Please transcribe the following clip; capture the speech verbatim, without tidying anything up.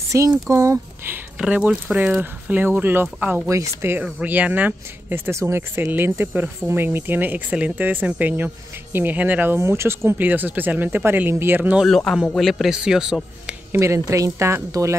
Cinco. Rebel Fleur Love Always de Rihanna. Este es un excelente perfume y me tiene excelente desempeño y me ha generado muchos cumplidos, especialmente para el invierno. Lo amo, huele precioso. Y miren, treinta dólares.